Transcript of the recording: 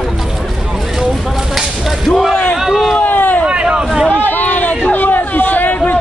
Due, due! Devi fare due di seguito!